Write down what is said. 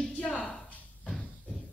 Життя.